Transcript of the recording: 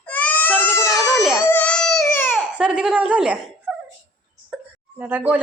सर्दी कुणाला झाल्या? सर्दी कुणाला झाल्या? आता गोल्या.